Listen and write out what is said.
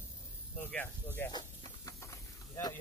Little gas, little gas. Yeah.